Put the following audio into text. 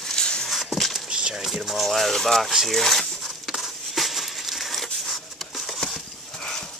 Just trying to get them all out of the box here.